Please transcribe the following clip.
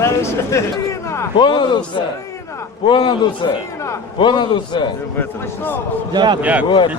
Понад усе! Понад усе! Понад усе! Дякую.